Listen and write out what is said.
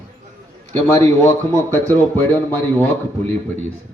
કે મારી ઓખમાં કચરો પડ્યો ને મારી ઓખ ભૂલી પડી છે.